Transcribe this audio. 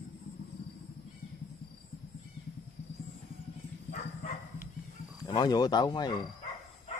Emang nyawa tahu mai.